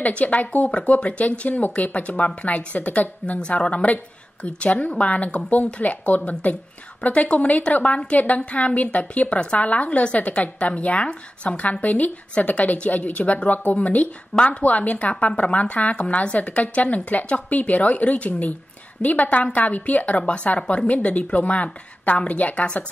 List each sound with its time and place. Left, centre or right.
0.0 s a woman's voice: left